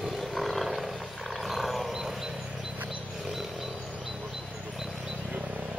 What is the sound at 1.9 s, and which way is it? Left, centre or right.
Dog, centre.